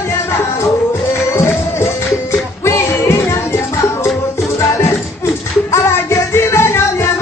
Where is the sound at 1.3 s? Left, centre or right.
Left.